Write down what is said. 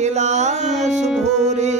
লাশ ভরে।